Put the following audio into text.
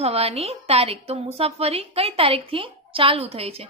થવાની તારીખ. તો મુસાફરી કઈ તારીખથી ચાલુ થઈ છે?